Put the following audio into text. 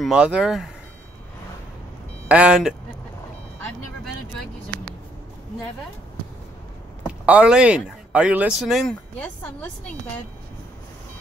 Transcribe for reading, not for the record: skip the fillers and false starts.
Mother. And I've never been a drug user. Never? Arlene, are you listening? Yes, I'm listening, babe.